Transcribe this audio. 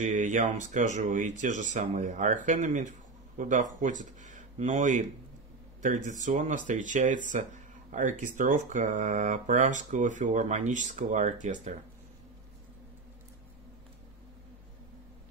Я вам скажу, и те же самые Arch Enemy туда входят, но и традиционно встречается оркестровка Пражского филармонического оркестра.